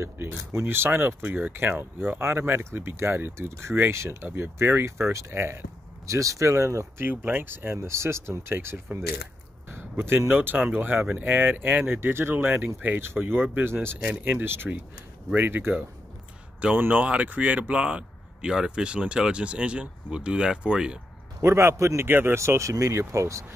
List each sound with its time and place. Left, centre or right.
0.0 s speech: right
7.0 s speech: right
9.7 s a sound: right
10.3 s speech: right
21.4 s speech: right
22.0 s speech: right
22.4 s speech: right